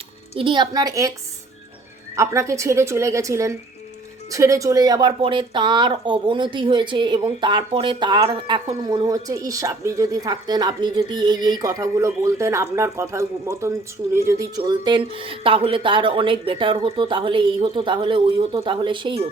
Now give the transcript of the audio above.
ইনি আপনার এক্স, আপনাকে ছেড়ে চলে গেছিলেন। ছেড়ে চলে যাবার পরে তার অবনতি হয়েছে এবং তারপরে তার এখন মনে হচ্ছে, ইস, আপনি যদি থাকতেন, আপনি যদি এই এই কথাগুলো বলতেন, আপনার কথা মতন শুনে যদি চলতেন, তাহলে তার অনেক বেটার হতো, তাহলে এই হতো, তাহলে ওই হতো, তাহলে সেই হতো।